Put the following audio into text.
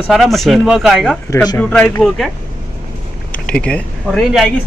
सारा machine work आएगा, computerise work है, ठीक है। और रेंज आएगी।